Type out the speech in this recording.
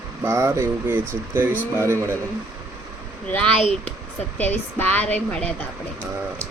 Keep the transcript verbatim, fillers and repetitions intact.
બાર એવું કઈ, સત્યાવીસ બારે મળ્યા હતા. રાઈટ, સત્યાવીસ બારે મળ્યા હતા આપણે. હા.